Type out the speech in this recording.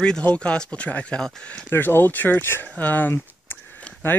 Read the whole gospel tract out. There's Old Church. I